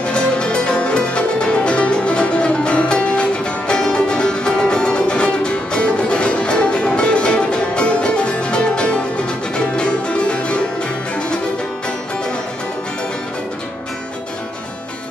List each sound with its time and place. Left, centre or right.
0.0 s music: left